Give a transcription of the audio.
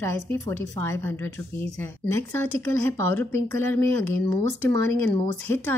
Price भी 4500 rupees है। Next article है powder pink colour में, again most demanding and most hit।